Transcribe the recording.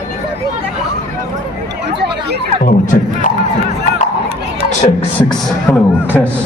Hello, check. Check, six. Hello, test.